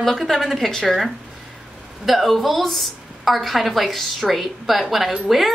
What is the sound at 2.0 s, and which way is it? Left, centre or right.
Speech, centre.